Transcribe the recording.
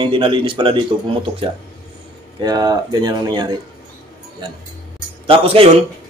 Hindi nalinis pala dito, pumutok siya. Kaya ganyan ang nangyari. Yan. Tapos ngayon,